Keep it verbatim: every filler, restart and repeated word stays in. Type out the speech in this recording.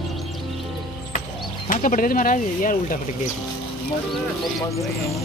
कहाँ क्या पटके महाराज यार, उल्टा पटक दिया।